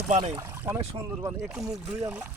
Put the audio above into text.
পানি অনেক সুন্দর পানি, একটু মুখ ধুই আমি।